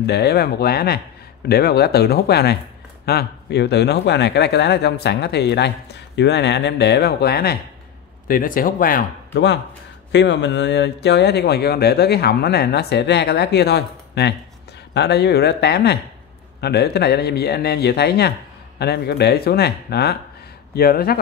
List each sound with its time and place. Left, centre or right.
0.0 s speech: left